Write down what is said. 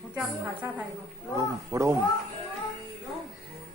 รู้จักภาษาไทยบ่ ร่มร่ม